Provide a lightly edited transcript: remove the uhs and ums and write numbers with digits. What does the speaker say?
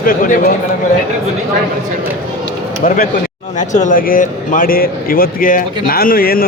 ನೀವು ಬರಬೇಕು. ನ್ಯಾಚುರಲ್ ಆಗಿ ಮಾಡಿ. ಇವತ್ತಿಗೆ ನಾನು ಏನು.